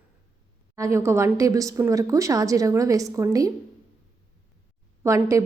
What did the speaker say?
అలాగే ఒక 1 table spoon వరకు షాజీరా కూడా వేసుకోండి. 1 టేబుల్.